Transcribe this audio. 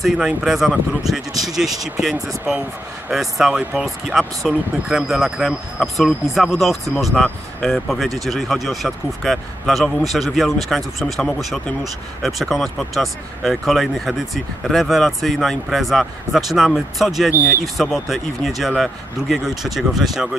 Impreza, na którą przyjedzie 35 zespołów z całej Polski. Absolutny creme de la creme, absolutni zawodowcy, można powiedzieć, jeżeli chodzi o siatkówkę plażową. Myślę, że wielu mieszkańców Przemyśla mogło się o tym już przekonać podczas kolejnych edycji. Rewelacyjna impreza. Zaczynamy codziennie i w sobotę, i w niedzielę 2 i 3 września o